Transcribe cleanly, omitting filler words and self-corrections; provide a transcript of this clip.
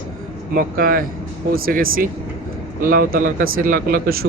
মক্কায় পৌঁছে গেছি। আল্লাহ তাআলার কাছে লাখ লাখ।